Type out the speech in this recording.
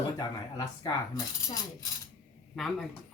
มาจากไหน阿拉สก้าใช่ไหม ใช่ น้ำ